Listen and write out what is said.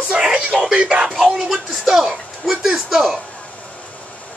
So how you gonna be bipolar with the stuff? With this stuff?